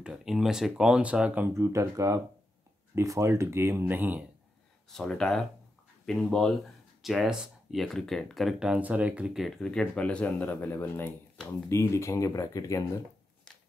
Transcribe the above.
इनमें से कौन सा कंप्यूटर का डिफ़ॉल्ट गेम नहीं है? Solitaire, pinball, chess या cricket? Correct answer है क्रिकेट। क्रिकेट पहले से अंदर अवेलेबल नहीं है, तो हम डी लिखेंगे ब्रैकेट के अंदर।